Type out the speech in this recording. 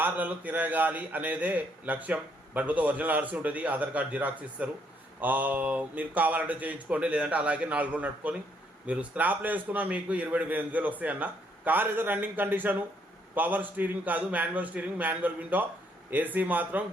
కార్లలో తిరగాలి అనేదే లక్ష్యం. బట్ పోతే ఒరిజినల్ ఆర్సీ ఉంటుంది, ఆధార్ కార్డ్ జిరాక్స్ ఇస్తారు. మీరు కావాలంటే చేయించుకోండి, లేదంటే అలాగే 4 రోజులు నడుపుకొని మీరు స్క్రాప్లో వేసుకున్నా మీకు 27,800 వస్తాయన్న. కార్ అయితే running condition, power steering కాదు, manual steering, manual window, AC మాత్రం.